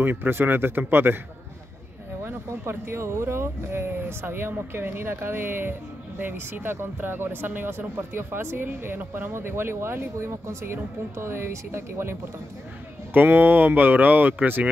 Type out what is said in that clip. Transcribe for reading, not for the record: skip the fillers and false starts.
Tus impresiones de este empate? Bueno, fue un partido duro. Sabíamos que venir acá de visita contra Cobresal no iba a ser un partido fácil. Nos paramos de igual a igual y pudimos conseguir un punto de visita que igual es importante. ¿Cómo han valorado el crecimiento?